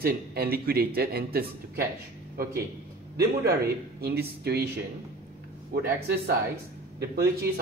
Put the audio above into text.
And liquidated and turns into cash. Okay, the Mudarib in this situation would exercise the purchase